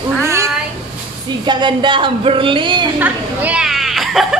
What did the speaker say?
Ulit, si Kagandahang Berlin. Yeah!